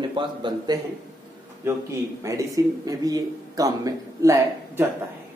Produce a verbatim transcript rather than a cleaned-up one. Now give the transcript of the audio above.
पास बनते हैं, जो कि मेडिसिन में भी ये काम में लाया जाता है।